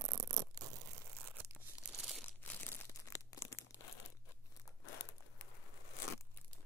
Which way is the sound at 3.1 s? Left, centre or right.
Left.